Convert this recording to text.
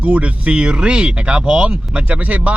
School The Series นะครับผมมันจะไม่ใช่บ้